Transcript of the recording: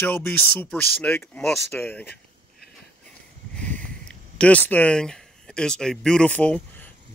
Shelby Super Snake Mustang. This thing is a beautiful,